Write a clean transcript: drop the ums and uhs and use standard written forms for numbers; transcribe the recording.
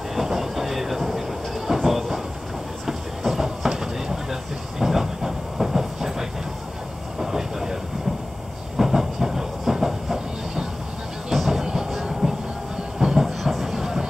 自力で脱出してくるんですよ。バードさん。自力脱出してきた後に記者会見アメリカでやるんですよ。